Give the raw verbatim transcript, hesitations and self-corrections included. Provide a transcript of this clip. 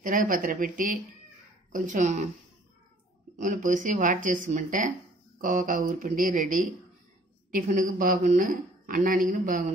తిరగపత్ర పెట్టి కొంచెం నూనె పోసి వాట్ చేసామంటే కోవకా ఊరిపిండి రెడీ. టిఫిన్కి బాగున్ను, అన్నానికి బాగున్ను.